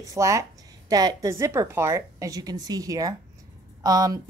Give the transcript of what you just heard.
Flat that the zipper part, as you can see here, the